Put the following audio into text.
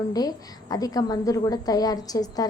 నుండి అధిక మందులు కూడా తయారు చేస్తారు.